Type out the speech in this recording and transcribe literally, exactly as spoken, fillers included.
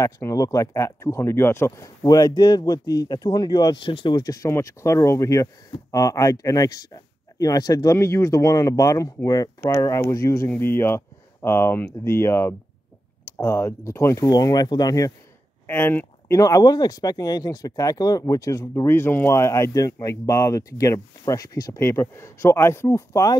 Going to look like at two hundred yards. So what I did with the at two hundred yards, since there was just so much clutter over here, uh, I and I, you know, I said let me use the one on the bottom where prior I was using the uh, um, the uh, uh, the twenty-two long rifle down here, and you know I wasn't expecting anything spectacular, which is the reason why I didn't like bother to get a fresh piece of paper. So I threw five.